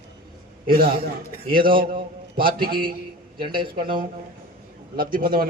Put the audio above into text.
ఇలా ఏదో పార్టీకి జెండా వేసుకున్నాం, లబ్ధి పొందామని.